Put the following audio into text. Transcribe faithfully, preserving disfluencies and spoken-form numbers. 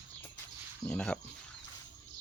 นี่นะครับ